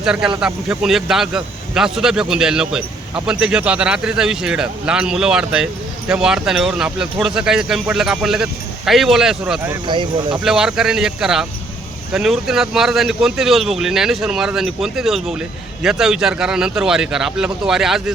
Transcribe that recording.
विचार केला तर आपण फेकून एक घाससुद्धा फेकून द्यायला नको आहे. आपण ते घेतो. आता रात्रीचा विषय इकडं लहान मुलं वाढत आहे, त्या वाढतानावरून आपल्याला थोडंसं काही कमी पडलं का आपण लगेच काही बोलायला सुरुवात करतो. आपल्या वारकऱ्यांनी एक करा का निवृत्तीनाथ महाराजांनी कोणते दिवस भोगले, ज्ञानेश्वर महाराजांनी कोणते दिवस भोगले याचा विचार करा, नंतर वारी करा. आपल्याला फक्त वारी आज.